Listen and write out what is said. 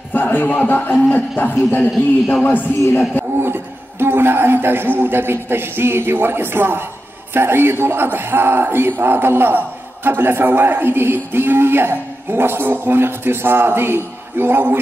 فعوض أن نتخذ العيد وسيلة دون أن تجود بالتجديد والإصلاح. فعيد الأضحى عباد الله قبل فوائده الدينية هو سوق اقتصادي يروج.